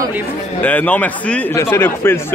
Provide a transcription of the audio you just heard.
Non, merci. J'essaie de couper le sucre.